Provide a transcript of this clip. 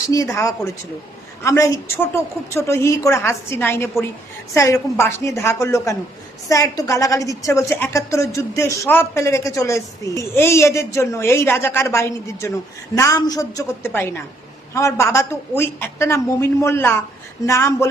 নিয়ে ধাওয়া করেছিল। আমরা ছোট, খুব ছোট, হি করে হাসছি, নাইনে পড়ি। স্যার এরকম বাঁশ নিয়ে ধাওয়া করলো কেন? স্যার তো গালাগালি দিচ্ছে, বলছে ৭১-এর যুদ্ধে সব ফেলে রেখে চলে এসেছি। এই এদের জন্য, এই রাজাকার বাহিনীদের জন্য নাম সহ্য করতে পারি না। আমার বাবা তো ওই একটা নাম মমিন মোল্লা নাম বলে।